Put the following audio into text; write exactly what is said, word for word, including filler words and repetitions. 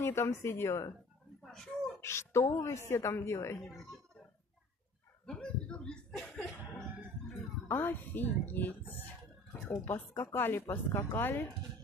Они там все делают? Что вы все там делаете? Офигеть. О, поскакали, поскакали.